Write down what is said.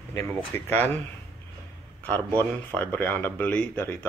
Ini membuktikan carbon fiber yang Anda beli dari